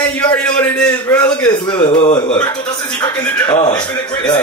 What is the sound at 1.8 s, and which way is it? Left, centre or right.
Speech, left.